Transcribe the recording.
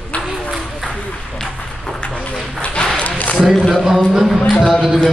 Simple homme, table numéro.